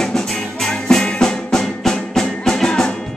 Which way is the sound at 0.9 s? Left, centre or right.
Centre.